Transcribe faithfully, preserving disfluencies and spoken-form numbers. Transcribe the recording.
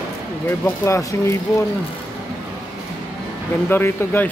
Iba-ibang klaseng ibon. Ganda rito, guys.